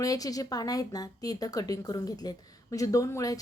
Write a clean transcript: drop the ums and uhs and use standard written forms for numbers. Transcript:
मुळ्याची जी पानं आहेत ना ती इथं कटिंग करून घेतलेत. म्हणजे दोन मुळ्याची.